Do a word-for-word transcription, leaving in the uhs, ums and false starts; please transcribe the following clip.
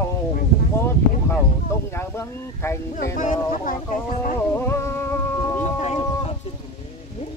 Bố chú khẩu tung nhà bướng thành tê lò có.